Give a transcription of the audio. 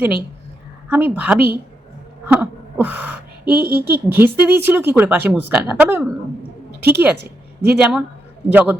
নেই। আমি ভাবি, উফ, এই কি ঘেঁষতে দিয়েছিল কি করে পাশে মুস্কান না? তবে ঠিকই আছে, যে যেমন জগৎ।